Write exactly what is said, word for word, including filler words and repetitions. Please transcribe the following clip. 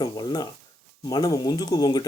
వలన మనము ముందుకు వంగుట.